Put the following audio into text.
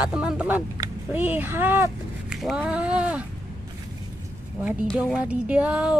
Teman-teman, lihat. Wah, wadidaw, wadidaw.